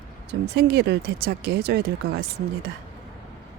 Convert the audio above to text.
좀 생기를 되찾게 해줘야 될 것 같습니다.